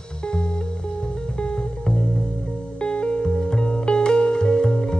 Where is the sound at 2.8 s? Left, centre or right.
Left.